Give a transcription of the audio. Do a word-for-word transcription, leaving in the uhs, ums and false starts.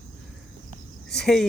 새.